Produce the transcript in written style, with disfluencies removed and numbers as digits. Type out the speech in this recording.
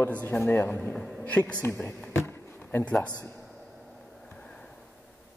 Leute sich ernähren hier. Schick sie weg, entlass sie.